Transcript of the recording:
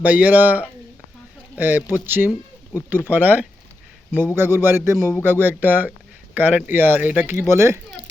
ভাইয়ারা পশ্চিম উত্তরপাড়ায় মবু কাকুর বাড়িতে। মবু কাকু একটা কারেন্ট এটা কি বলে,